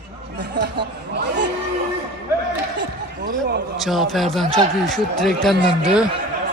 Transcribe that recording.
Cafer'den çok iyi şut, direkten döndü.